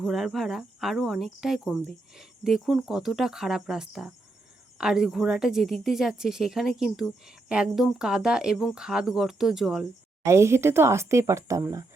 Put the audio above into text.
ঘোড়ার ভাড়া আরও অনেকটাই কমবে। দেখুন কতটা খারাপ রাস্তা, আর ঘোড়াটা যেদিক দিয়ে যাচ্ছে সেখানে কিন্তু একদম কাদা এবং খাদ গর্ত জল। পায়ে হেঁটে তো আসতেই পারতাম না।